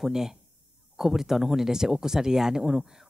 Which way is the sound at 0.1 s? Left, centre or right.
Centre.